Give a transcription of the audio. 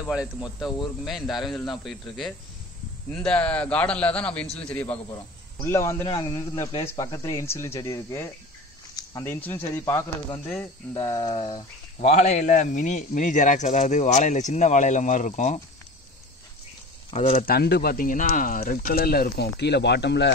பாளையத்து மொத்த ஊருக்குமே இந்த அரவிந்தல் தான் போயிட்டுருக்கு. இந்த கார்டனில் தான் நம்ம இன்சுலின் செடியை பார்க்க போகிறோம். உள்ளே வந்துன்னு நாங்கள் நின்றுருந்த பிளேஸ் பக்கத்துலேயே இன்சுலின் செடி இருக்குது. அந்த இன்சுலின் செடி பார்க்குறதுக்கு வந்து இந்த வாழை இலை mini mini xerox, அதாவது வாழை இலை சின்ன வாழை இலை மாதிரி இருக்கும். அதோட தண்டு பார்த்தீங்கன்னா ரெட் கலரில் இருக்கும். கீழே பாட்டமில்.